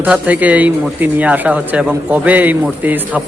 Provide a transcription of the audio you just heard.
কোথা থেকে এই মূর্তি নিয়ে আসা হচ্ছে এবং কবে এই মূর্তি স্থাপন?